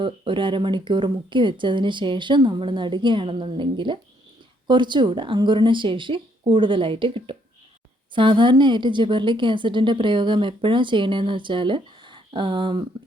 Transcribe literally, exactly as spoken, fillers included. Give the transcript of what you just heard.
ഒരു അരമണിക്കൂർ മുക്കി വെച്ചതിന് ശേഷം നമ്മൾ നടുകയാണെന്നുണ്ടെങ്കിൽ കുറച്ചുകൂടെ അങ്കുരണശേഷി കൂടുതലായിട്ട് കിട്ടും. സാധാരണയായിട്ട് ജിബർലിക് ആസിഡിന്റെ പ്രയോഗം എപ്പോഴാണ് ചെയ്യണതെന്ന് വെച്ചാൽ.